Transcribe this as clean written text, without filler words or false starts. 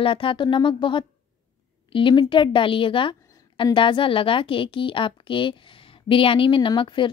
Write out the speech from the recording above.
था, तो नमक बहुत लिमिटेड डालिएगा, अंदाज़ा लगा के कि आपके बिरयानी में नमक फिर।